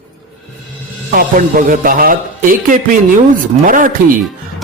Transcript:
आपण बघत आहात AKP news Marathi.